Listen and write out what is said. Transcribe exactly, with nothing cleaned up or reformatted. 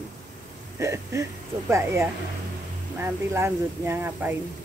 Coba ya, nanti lanjutnya ngapain.